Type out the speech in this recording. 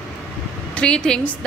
Three things.